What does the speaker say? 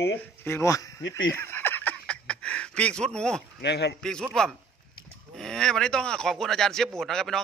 ปีกหนู มีปีก ปีกสุดหนู แม่นครับ ปีกสุดพร้อม เอ๊ะ วันนี้ต้องขอบคุณอาจารย์เชฟบูดนะครับพี่น้อง